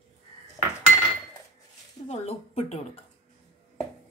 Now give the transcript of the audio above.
ഒരു നുള്ളു ഉപ്പിട്ട് കൊടുക്കാം.